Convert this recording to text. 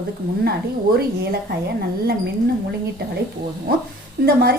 அதுக்கு முன்னாடி ஒரு ஏலக்காயை நல்லா மென்று முழுங்கிட்டாலே போதும். இந்த மாதிரி.